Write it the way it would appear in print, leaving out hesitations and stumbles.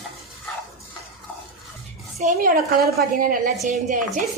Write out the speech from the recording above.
சேமியோட colour பார்த்தீங்கன்னா நல்லா change ஆயிடுச்சு.